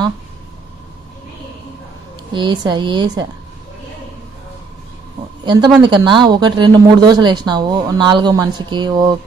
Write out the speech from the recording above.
ఏసా ఏసా. ఎంతమంది కన్నా? 1 2 3 దోశలు వేసినావు, నాలుగో మనిషికి.